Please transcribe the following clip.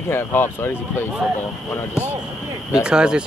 He can have hops. Why does he play football? Why not just Because it's